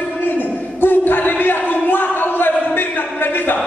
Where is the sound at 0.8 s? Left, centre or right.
Left.